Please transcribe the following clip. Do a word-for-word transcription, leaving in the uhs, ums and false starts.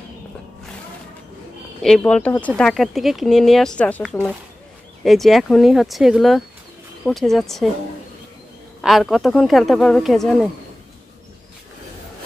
এই বলটা হচ্ছে ঢাকার থেকে কিনে নিয়ে আসছে আসার সময়। এই যে এখনই হচ্ছে এগুলো উঠে যাচ্ছে, আর কতক্ষণ খেলতে পারবে কে জানে।